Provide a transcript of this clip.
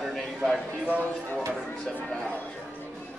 185 kilos, 407 pounds.